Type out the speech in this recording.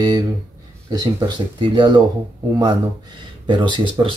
Es imperceptible al ojo humano, pero sí es